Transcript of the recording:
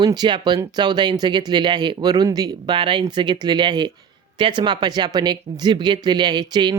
उंची आपण 14 इंच घेतलेली आहे व रुंदी 12 इंच घेतलेली आहे. त्याच मापाची आपण एक झीप घेतलेली आहे, चेन.